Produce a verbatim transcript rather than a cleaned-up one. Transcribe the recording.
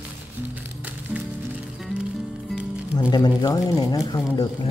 Mình thì mình gói cái này nó không được.